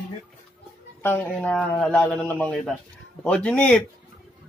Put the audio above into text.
Tang ina, naalala na naman kita. O, Jinit!